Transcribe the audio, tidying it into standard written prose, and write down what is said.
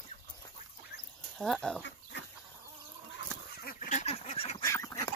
Uh-oh.